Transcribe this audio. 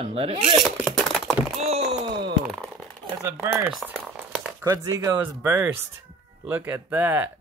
Let it rip. Oh, that's a burst. Qudzigo is burst. Look at that.